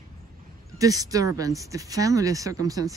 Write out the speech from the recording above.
disturbance, the family circumstance.